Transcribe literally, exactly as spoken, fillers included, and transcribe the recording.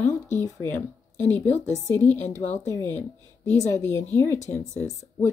Mount Ephraim, and he built the city and dwelt therein. These are the inheritances which